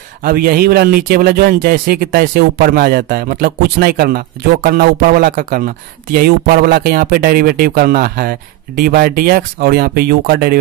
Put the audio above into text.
अब यही वाला नीचे वाला जो है जैसे कि तैसे ऊपर में आ जाता है, मतलब कुछ नहीं करना, जो करना ऊपर वाला का करना। तो यही ऊपर वाला का यहाँ पे डेरिवेटिव करना है d by D x और यहाँ पे यू का डेरिवेटिव।